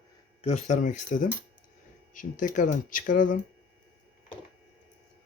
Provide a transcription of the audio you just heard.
göstermek istedim. Şimdi tekrardan çıkaralım.